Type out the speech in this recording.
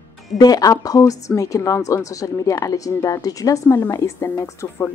There are posts making rounds on social media alleging that Julius Malema is the next to fall.